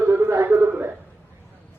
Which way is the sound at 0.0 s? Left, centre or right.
Right.